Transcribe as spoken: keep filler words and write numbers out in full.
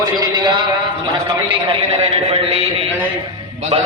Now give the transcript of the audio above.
మన committee convener అయినటువంటి.